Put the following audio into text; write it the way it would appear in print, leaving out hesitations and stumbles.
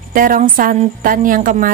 Terong santan yang kemarin.